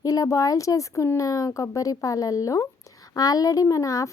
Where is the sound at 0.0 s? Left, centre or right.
Left.